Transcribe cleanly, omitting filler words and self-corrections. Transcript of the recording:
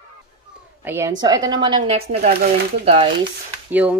Ayan. So, ito naman ang next na gagawin ko, guys. Yung